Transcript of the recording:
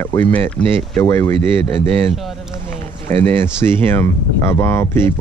We met Nick the way we did, and then see him of all people.